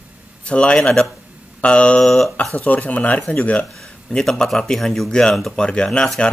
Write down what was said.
Selain ada aksesoris yang menarik, kan juga menjadi tempat latihan juga untuk warga. Nah, sekarang